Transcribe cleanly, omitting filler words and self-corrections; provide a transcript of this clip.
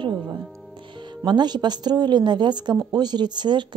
Монахи построили на Вятском озере церковь.